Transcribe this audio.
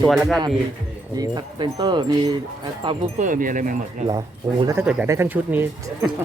ตัวแล้วก็มี มี center มีซับวูเฟอร์มีอะไรมาหมดแล้ว เหรอโอ้โหแล้วถ้าเกิดอยากได้ทั้งชุดนี้